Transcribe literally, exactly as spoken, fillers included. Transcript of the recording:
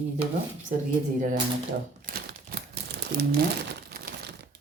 ജീരകം, ചെറിയ ജീരകമാണ് കേട്ടോ. പിന്നെ.